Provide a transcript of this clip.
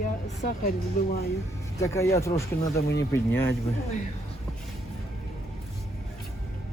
Я сахар збиваю. Так а я трошки треба мені підняти би. Ой.